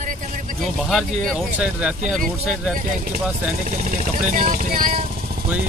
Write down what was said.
जो बाहर ये आउटसाइड रहते हैं, रोड साइड रहते हैं, इनके पास रहने के लिए कपड़े नहीं होते, कोई।